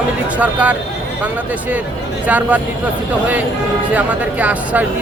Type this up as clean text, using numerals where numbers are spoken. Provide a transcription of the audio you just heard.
আওয়ামী লীগ সরকার বাংলাদেশের চারবার নির্বাচিত হয়ে সে আমাদেরকে আশ্বাস।